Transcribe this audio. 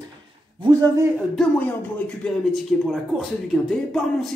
Vous avez deux moyens pour récupérer mes tickets pour la course du Quintet. Par mon site.